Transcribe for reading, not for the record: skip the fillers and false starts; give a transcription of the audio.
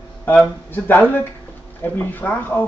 Is het duidelijk? Hebben jullie vragen over?